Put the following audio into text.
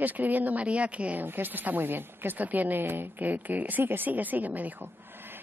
Escribiendo, María, que esto está muy bien, que esto tiene, que sigue, sigue, sigue, me dijo.